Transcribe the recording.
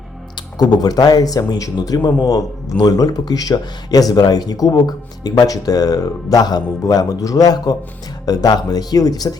Кубок вертається, ми нічого не отримаємо, в 0-0 поки що. Я забираю їхній кубок. Як бачите, Дага ми вбиваємо дуже легко, Даг мене хілить, і все-таки.